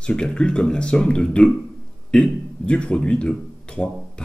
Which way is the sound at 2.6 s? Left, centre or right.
Centre.